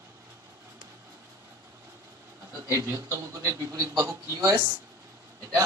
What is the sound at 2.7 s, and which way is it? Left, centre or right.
Speech, right.